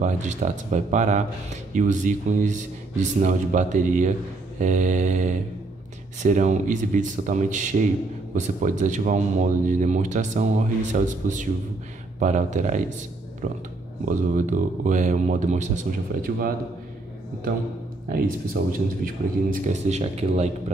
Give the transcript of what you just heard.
Barra de status vai parar e os ícones de sinal de bateria serão exibidos totalmente cheio. Você pode desativar um modo de demonstração ao reiniciar o dispositivo para alterar isso. Pronto, o modo demonstração já foi ativado. Então é isso, pessoal. Vou tirando esse vídeo por aqui. Não esquece de deixar aquele like para